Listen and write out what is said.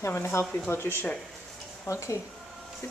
I'm going to help you hold your shirt. Okay.